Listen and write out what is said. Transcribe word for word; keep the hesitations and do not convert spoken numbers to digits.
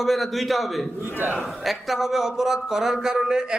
হবে না দুইটা হবে? একটা হবে অপরাধ করার কারণে।